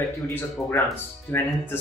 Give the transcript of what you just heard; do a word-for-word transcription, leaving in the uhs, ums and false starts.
Activities or programs to enhance the